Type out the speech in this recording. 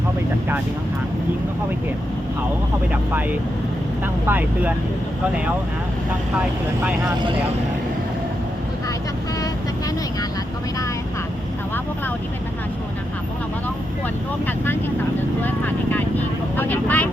เข้าไปจัดการเป็นครั้งๆทิ้งก็เข้าไปเก็บ เผาก็เข้าไปดับไฟ ตั้งป้ายเตือนก็แล้วนะ ตั้งป้ายเตือนป้ายห้ามก็แล้วนะ สุดท้ายจะแค่หน่วยงานรัฐก็ไม่ได้ค่ะ แต่ว่าพวกเราที่เป็นประชาชนนะคะ พวกเราก็ต้องควรร่วมกันสร้างจิตสำนึกด้วยค่ะในการที่เราเห็นป้าย